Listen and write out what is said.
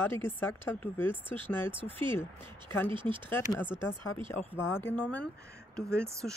Gesagt habe, du willst zu schnell zu viel. Ich kann dich nicht retten. Also das habe ich auch wahrgenommen. Du willst zu